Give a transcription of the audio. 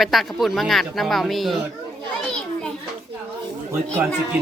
ไปตักข้าวปุ้นมางัดนำบ่าวมี โอ้ย ก่อนสิกิน